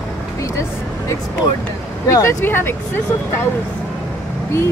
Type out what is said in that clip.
We just export them. Yeah. Because we have excess of cows. We